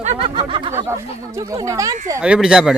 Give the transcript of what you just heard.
அது எப்படி சாப்பாடு?